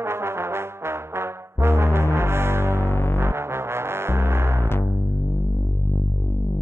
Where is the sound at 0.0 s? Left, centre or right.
Right.